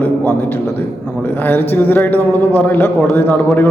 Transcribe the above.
വന്നിട്ടുള്ളത്. നമ്മൾ ഹൈറിച്ചിനെതിരായിട്ട് നമ്മളൊന്നും പറഞ്ഞില്ല, കോടതി നടപടികൾ.